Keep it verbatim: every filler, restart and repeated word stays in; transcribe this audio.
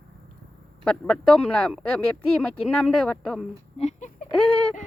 บัดบัดต้มล่ะเอิ้ม เอฟ ซี มากินน้ำเด้อบัดต้ม